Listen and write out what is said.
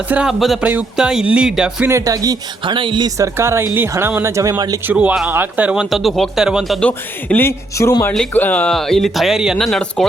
ದಸರಾ ಹಬ್ಬದ ಪ್ರಯುಕ್ತ ಇಲ್ಲಿ ಡೆಫಿನೆಟ್ ಆಗಿ ಹಣ ಇಲ್ಲಿ ಸರ್ಕಾರ ಇಲ್ಲಿ ಹಣವನ್ನು ಜಮೆ ಮಾಡ್ಲಿಕ್ಕೆ ಶುರು ಆಗ್ತಾ ಇರುವಂಥದ್ದು, ಹೋಗ್ತಾ ಇರುವಂಥದ್ದು, ಇಲ್ಲಿ ಶುರು ಮಾಡ್ಲಿಕ್ಕೆ ಇಲ್ಲಿ ತಯಾರಿಯನ್ನು ನಡೆಸ್ಕೊಳ್ತಾ.